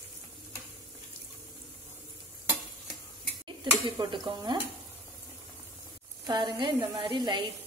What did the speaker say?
திருப்பி போட்டுக்கோங்க. பாருங்க, இந்த மாதிரி லைட்டா.